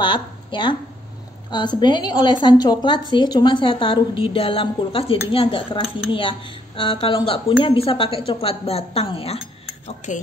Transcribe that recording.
Ya. Sebenarnya ini olesan coklat sih, cuma saya taruh di dalam kulkas jadinya agak keras ini ya. Kalau nggak punya bisa pakai coklat batang ya. Oke.